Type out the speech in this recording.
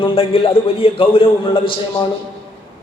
ഉണ്ടെങ്കിൽ അത് വലിയ ഗൗരവമുള്ള വിഷയമാണ്.